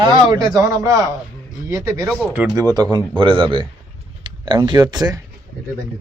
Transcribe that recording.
হ্যাঁ, ওইটা যখন আমরা ইয়েতে বেরোবো, ট্যুর দিব তখন ভরে যাবে। এখন কি হচ্ছে? এটা বেঁধে।